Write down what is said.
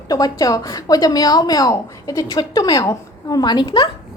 ছোট্ট বাচ্চা, ওই তো মেয়াও মেয়াও, এটা ছোট্ট মেয়াও, আমার মানিক না।